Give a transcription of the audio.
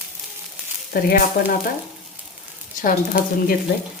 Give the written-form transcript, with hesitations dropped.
तर हे आपण आता छान भाजून घेतलं आहे.